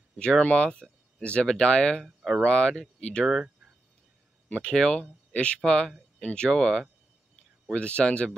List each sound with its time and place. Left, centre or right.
0.2 s speech: centre
2.0 s a sound: centre
2.4 s speech: centre
4.5 s speech: centre